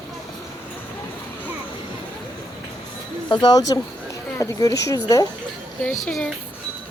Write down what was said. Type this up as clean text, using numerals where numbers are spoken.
Hazal'cığım, hadi görüşürüz de. Görüşürüz.